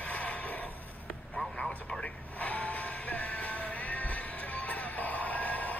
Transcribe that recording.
Well, now it's a party.